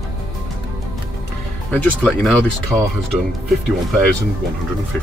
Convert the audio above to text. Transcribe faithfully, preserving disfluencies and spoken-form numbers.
And just to let you know, this car has done fifty-one thousand one hundred and fifty.